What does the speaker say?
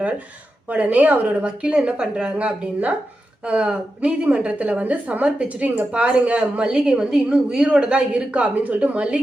உடனே அவரோட வக்கீல் என்ன பண்றாங்க அப்படின்னா, நீதிமன்றத்துல வந்து சமர்ப்பிச்சுட்டு, இங்க பாருங்க மல்லிகை வந்து இன்னும் உயிரோட தான் இருக்கா அப்படின்னு சொல்லிட்டு மல்லிகை.